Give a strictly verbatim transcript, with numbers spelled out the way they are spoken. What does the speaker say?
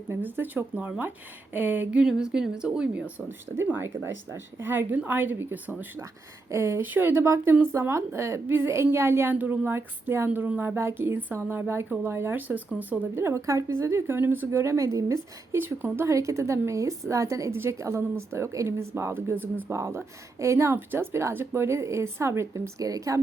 Etmemiz de çok normal. E, günümüz günümüze uymuyor sonuçta, değil mi arkadaşlar? Her gün ayrı bir gün sonuçta. E, şöyle de baktığımız zaman e, bizi engelleyen durumlar, kısıtlayan durumlar, belki insanlar, belki olaylar söz konusu olabilir ama kart bize diyor ki önümüzü göremediğimiz hiçbir konuda hareket edemeyiz. Zaten edecek alanımız da yok. Elimiz bağlı, gözümüz bağlı. E, ne yapacağız? Birazcık böyle e, sabretmemiz gereken.